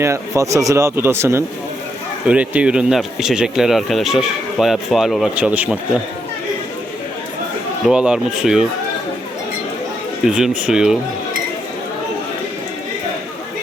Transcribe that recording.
Fatsa Ziraat Odası'nın ürettiği ürünler, içecekler arkadaşlar. Bayağı faal olarak çalışmakta. Doğal armut suyu, üzüm suyu.